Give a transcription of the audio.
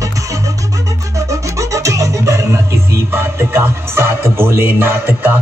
डरना किसी बात का, साथ भोलेनाथ का।